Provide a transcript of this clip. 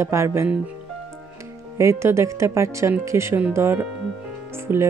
পারবেন। এই তো দেখতে পাচ্ছেন কি সুন্দর ফুলে।